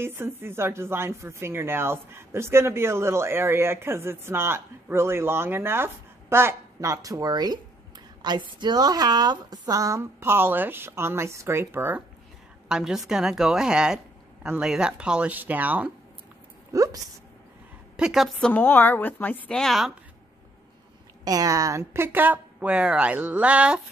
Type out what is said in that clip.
Since these are designed for fingernails, there's going to be a little area because it's not really long enough, but not to worry. I still have some polish on my scraper. I'm just going to go ahead and lay that polish down. Oops. Pick up some more with my stamp and pick up where I left.